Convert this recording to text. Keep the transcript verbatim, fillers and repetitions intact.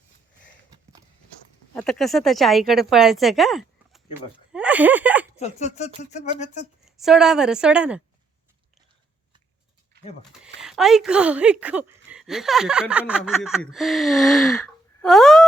आता कसं त्याच्या आईकडे पळायचंय का? हे बघ, चल चल चल चल चल बाबा, चल. सोडा बरं, सोडा ना. हे बघ. ऐको ऐको. एक सेकंद पण लागू देत नाही. ओ.